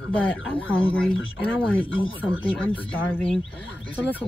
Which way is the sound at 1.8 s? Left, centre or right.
Centre.